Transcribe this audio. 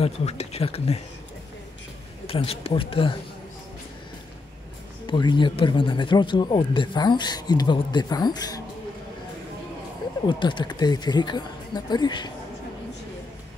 Когато ще чакаме транспорта по линия първа на метрото от Дефанс, идва от Дефанс, оттатък периферика на Париж.